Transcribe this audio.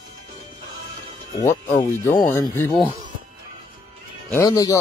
What are we doing, people? And they got